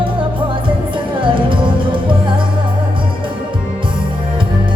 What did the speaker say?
พ่อเซ็นเซอร์อยู่ทุกวัน